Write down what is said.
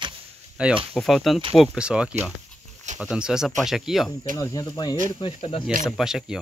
Aí, ó, ficou faltando pouco, pessoal, aqui, ó. Faltando só essa parte aqui, ó. Tem do banheiro com esse pedacinho. E essa parte aqui, ó.